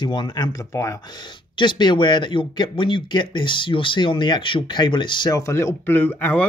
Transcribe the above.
Amplifier. Just be aware that when you get this, you'll see on the actual cable itself a little blue arrow.